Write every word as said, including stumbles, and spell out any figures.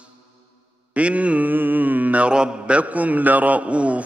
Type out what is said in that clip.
إن ربكم لرءوف.